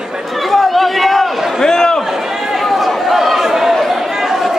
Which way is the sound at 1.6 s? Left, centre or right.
Centre.